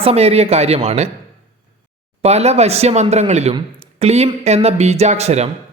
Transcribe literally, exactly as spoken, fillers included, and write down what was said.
പ്രയാസമേറിയ കാര്യമാണ്. പല വശ്യമന്ത്രങ്ങളിലും ക്ലീം എന്ന ബീജാക്ഷരം.